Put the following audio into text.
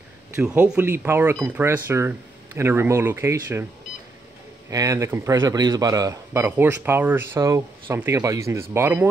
to hopefully power a compressor in a remote location. And the compressor, I believe, is about a horsepower or so. So I'm thinking about using this bottom one.